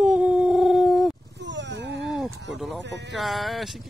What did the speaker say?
Gondol apa guys iki?